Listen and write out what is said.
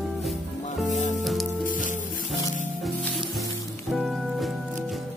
Lumayan.